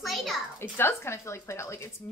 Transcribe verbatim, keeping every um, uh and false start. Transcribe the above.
Play-Doh. It does kind of feel like Play-Doh. Like it's